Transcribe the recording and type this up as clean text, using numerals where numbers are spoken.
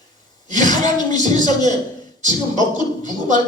이 하나님이 세상에 지금 먹고 누구 말.